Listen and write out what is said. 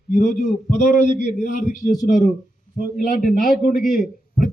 ఈరోజు 10వ రోజుకి నిరాహార దీక్ష చేస్తున్నారు. సో ఇలాంటి నాయకుడికి.